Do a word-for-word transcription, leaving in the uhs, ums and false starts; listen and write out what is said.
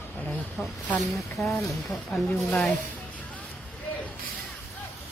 แหล่งเพาะพันธุ์นะคะแหล่งเพาะพันธุ์ยุงลาย